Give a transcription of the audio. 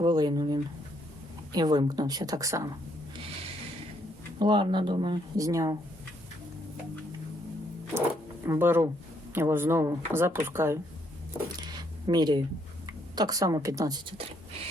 Хвилину він і вимкнувся так само. Ладно, думаю, зняв. Беру його знову, запускаю. Міряю. Так само 15,3.